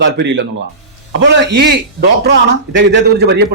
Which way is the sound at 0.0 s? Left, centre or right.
Right.